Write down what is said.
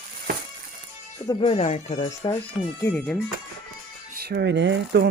Bu da böyle arkadaşlar. Şimdi gelelim. Şöyle.